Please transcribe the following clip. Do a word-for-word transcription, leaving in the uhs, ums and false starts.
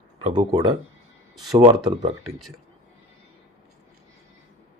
ప్రభు కూడా సువార్తను ప్రకటించారు.